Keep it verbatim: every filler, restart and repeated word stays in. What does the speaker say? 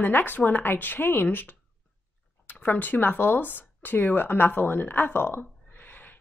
The next one, I changed from two methyls to a methyl and an ethyl.